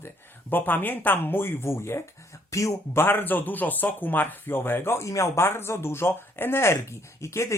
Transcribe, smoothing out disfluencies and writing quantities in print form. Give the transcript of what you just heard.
Bo pamiętam, mój wujek pił bardzo dużo soku marchwiowego i miał bardzo dużo energii. I kiedyś